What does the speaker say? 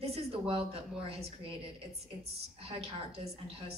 This is the world that Laura has created. It's her characters and her